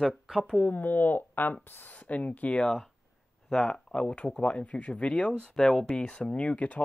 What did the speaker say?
There's a couple more amps and gear that I will talk about in future videos. There will be some new guitar